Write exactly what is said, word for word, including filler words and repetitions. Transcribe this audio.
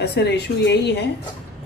ऐसे रेशो यही है।